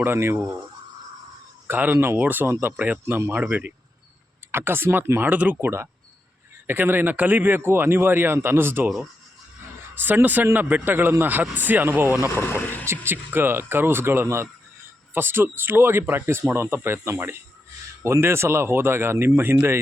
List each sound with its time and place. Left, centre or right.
0.0 s speech: right
1.6 s speech: right
4.5 s speech: right
9.9 s speech: right
12.4 s speech: left
12.8 s speech: right